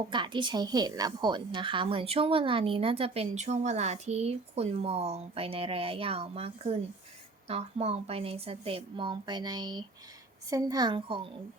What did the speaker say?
อกาสที่ใช้เหตุและผลนะคะ เหมือนช่วงเวลานี้น่าจะเป็นช่วงเวลาที่คุณมองไปในระยะยาวมากขึ้น เนาะมองไปใน step มองไปใน เส้นทางของ